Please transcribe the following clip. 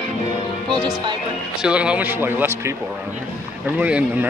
We'll just fiber. See, look how much like less people around here. Everybody in America.